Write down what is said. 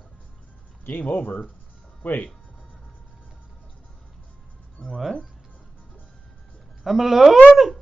Game over? Wait. What? I'm alone?